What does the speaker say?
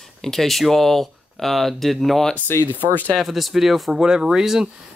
In case you all did not see the first half of this video for whatever reason.